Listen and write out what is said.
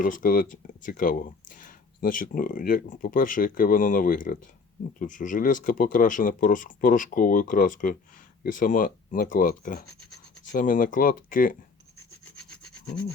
Розказати цікавого. Значить, ну, по-перше, яке воно на вигляд. Ну, тут що железка покрашена порошковою краскою і сама накладка. Самі накладки, ну,